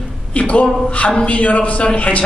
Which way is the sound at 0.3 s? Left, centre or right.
Left.